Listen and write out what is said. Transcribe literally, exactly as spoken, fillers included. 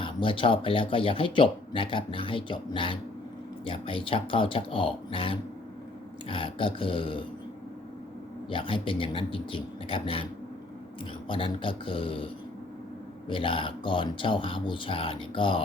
เมื่อชอบไปแล้วก็อยากให้จบนะครับนะให้จบนะ อย่าไปชักเข้าชักออกนะ อ่าก็คือ อยากให้เป็นอย่างนั้นจริงๆนะครับนะ เพราะนั้นก็คือ เวลาก่อนเช่าหาบูชาเนี่ยก็